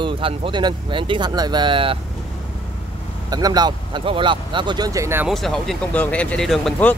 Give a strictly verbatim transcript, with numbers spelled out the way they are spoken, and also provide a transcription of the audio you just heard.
Thành phố Tây Ninh và em tiến thẳng lại về tỉnh Lâm Đồng, thành phố Bảo Lộc. Đó, cô chú anh chị nào muốn sở hữu trên con đường thì em sẽ đi đường Bình Phước.